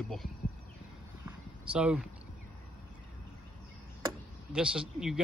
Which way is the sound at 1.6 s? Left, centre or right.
Centre.